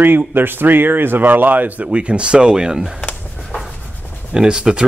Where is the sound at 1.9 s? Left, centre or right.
Right.